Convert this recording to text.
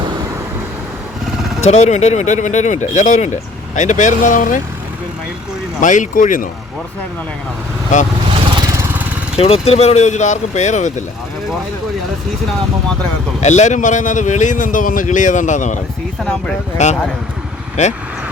ചേട്ടാ ഒരു മിനിറ്റ്, ഒരു മിനിറ്റ്, ഒരു മിനിറ്റ്, ഒരു മിനിറ്റ്. ചേട്ടാ ഒരു മിനിറ്റ്. അതിന്റെ പേരെന്താണെന്ന് പറഞ്ഞേ? മയിൽക്കോഴി എന്നോ? ആ, പക്ഷെ ഇവിടെ ഒത്തിരി പേരോട് ചോദിച്ചിട്ട് ആർക്കും പേരറിയത്തില്ല. സീസൺ ആകുമ്പോൾ മാത്രമേ വരത്തുള്ളൂ. എല്ലാവരും പറയുന്നത് അത് വെളിയിൽ നിന്ന് എന്തോ വന്ന് കിളി ഏതാണ്ടാന്ന് പറയുന്നത്. സീസൺ ആകുമ്പോഴേ. ആ. ഏ?